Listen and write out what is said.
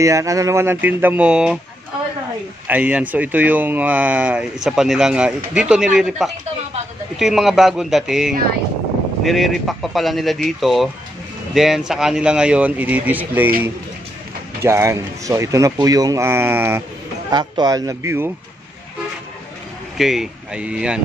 Ayan, ano naman ang tinda mo? Oloy. Ayan, so ito yung isa pa nilang, dito nire-repack. Ito yung mga bagong dating. Nire-repack pa pala nila dito. Then sa kanila ngayon, i-display dyan. So ito na po yung actual na view. Okay, ayan.